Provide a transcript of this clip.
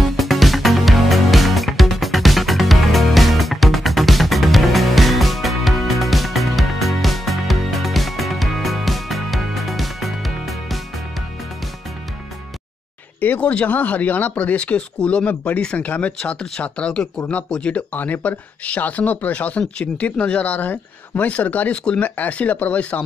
एक और जहां हरियाणा प्रदेश के स्कूलों में बड़ी संख्या में छात्र छात्राओं के कोरोना पॉजिटिव आने पर शासन और प्रशासन चिंतित नजर आ रहा है, वहीं सरकारी स्कूल में ऐसी लापरवाही सामने।